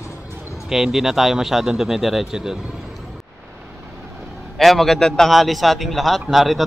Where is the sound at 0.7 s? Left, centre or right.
Centre.